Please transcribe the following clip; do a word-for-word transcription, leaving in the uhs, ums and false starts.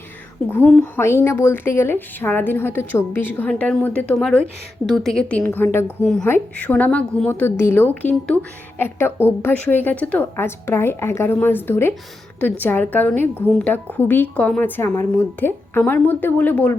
ঘুম হয়ই না বলতে গেলে। সারাদিন হয়তো চব্বিশ ঘন্টার মধ্যে তোমার ওই দু থেকে তিন ঘন্টা ঘুম হয়। সোনামা ঘুমোতো দিলেও কিন্তু একটা অভ্যাস হয়ে গেছে তো আজ প্রায় এগারো মাস ধরে, তো যার কারণে ঘুমটা খুবই কম আছে আমার মধ্যে। আমার মধ্যে বলে বলবো।